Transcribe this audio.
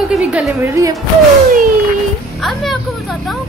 के भी गले मिल रही है। अब मैं आपको बताता हूँ।